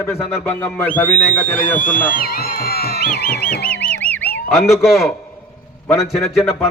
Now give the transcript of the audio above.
సందర్భంగా సవినయంగా తెలియజేస్తున్నా. అందుకు మనం చిన్న చిన్న పనులు.